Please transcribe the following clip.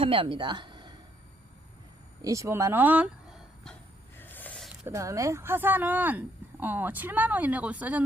판매합니다. 25만원. 그 다음에 화사는 7만원이라고 써졌.